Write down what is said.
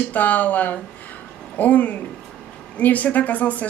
Читала. Он мне всегда казался.